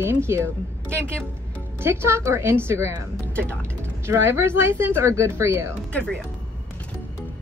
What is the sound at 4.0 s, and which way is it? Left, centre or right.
A woman's voice, right.